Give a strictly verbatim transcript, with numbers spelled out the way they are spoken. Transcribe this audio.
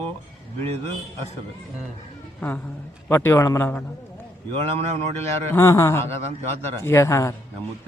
ಬಿಳಿದು ಹಸ್ರು. ಹಾಂ ಹಾಂ ಒಟ್ಟು ಏಳು ನಮೂನೆ ಬಣ್ಣ. ಏಳು ನಮೂನೆ ನೋಡಿಲ್ಲ ಯಾರು. ಹಾಂ ಹಾಂ ಆಗದಂತ ಹೇಳ್ತಾರ. ಏ ಹಾಂ. ನಮ್ಮ.